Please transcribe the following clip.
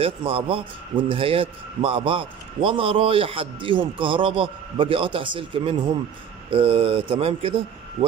مع بعض والنهايات مع بعض، وأنا رايح اديهم كهرباء باجي قاطع سلك منهم. تمام كده.